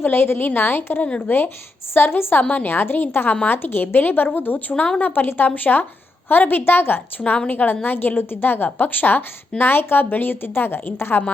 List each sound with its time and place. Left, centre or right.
0.0 s a woman's voice: left